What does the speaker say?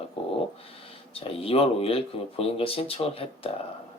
자, 2월 5일 그 본인과 신청을 했다.